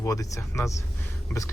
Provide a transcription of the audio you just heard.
Водиться. У нас.